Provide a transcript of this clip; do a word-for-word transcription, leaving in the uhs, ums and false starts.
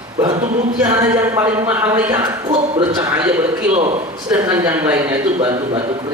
Batu mutiara yang paling mahal yakut, bercahaya, berkilau. Sedangkan yang lainnya itu batu-batu.